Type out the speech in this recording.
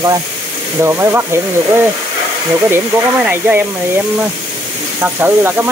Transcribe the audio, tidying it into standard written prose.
Rồi mới phát hiện nhiều cái điểm của cái máy này cho em thì em thật sự là cái máy.